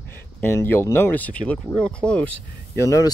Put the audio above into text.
And you'll notice, if you look real close, you'll notice